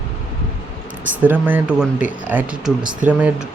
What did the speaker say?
స్థిరమైనటువంటి యాటిట్యూడ్, స్థిరమైన.